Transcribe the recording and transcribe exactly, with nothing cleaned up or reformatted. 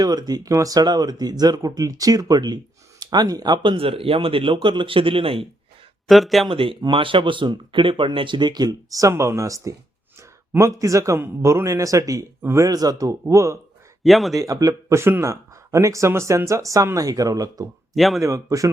वरती किंवा सडावरती जर कुठली चीर पडली आणि आपण जर यामध्ये लवकर लक्ष दिले नाही तर त्यामध्ये माशा बसून किडे पडण्याची देखील संभावना असते. मग ती जखम भरून येण्यासाठी वेळ जातो व यामध्ये आपल्या पशूंना अनेक समस्यांचा सामनाही करावा लागतो. यामध्ये मग पशूं.